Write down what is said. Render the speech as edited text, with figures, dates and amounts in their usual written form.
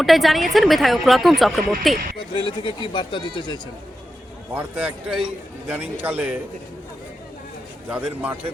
জানিয়েছেন বিধায়ক রতন চক্রবর্তী। র্যালি থেকে কি বার্তা দিতে চাইছেন? বার্তা একটাই, ইদানিংকালে যাদের মাঠে